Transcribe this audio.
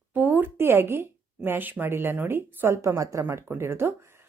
ಪೂರ್ತಿಯಾಗಿ ಮ್ಯಾಶ್ ಮಾಡಿಲ್ಲ ನೋಡಿ, ಸ್ವಲ್ಪ ಮಾತ್ರ ಮಾಡ್ಕೊಂಡಿರೋದು.